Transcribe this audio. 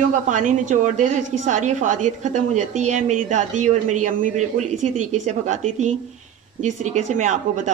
का पानी निचोड़ दे तो इसकी सारी अफादियत ख़त्म हो जाती है। मेरी दादी और मेरी अम्मी बिल्कुल इसी तरीके से पकाती थी जिस तरीके से मैं आपको बता।